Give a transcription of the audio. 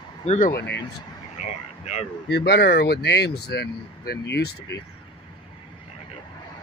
You're good with names. No, I never. You're better with names than you used to be. I know.